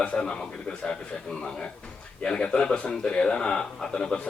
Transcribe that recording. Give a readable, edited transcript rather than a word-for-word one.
Sir நமக்கு இருக்கிற satisfaction. எனக்கு எத்தனை பர்சன்ட் தெரியாது, நான் அத்தனை பர்சன்ட்.